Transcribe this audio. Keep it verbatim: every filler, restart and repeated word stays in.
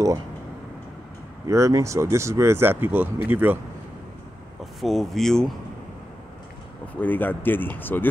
You heard me? So this is where it's at, people. Let me give you a, a full view of where they got Diddy. So this.